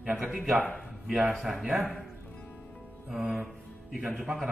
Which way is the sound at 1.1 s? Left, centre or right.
Right.